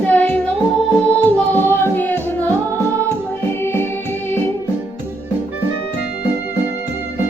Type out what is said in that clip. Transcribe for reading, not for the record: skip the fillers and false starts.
Сяйнуло між нами.